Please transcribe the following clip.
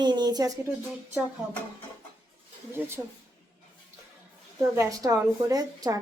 নিয়ে নিয়েছি, আজকে একটু দুধ চা খাবো, বুঝেছো? তো গ্যাসটা অন করে চা।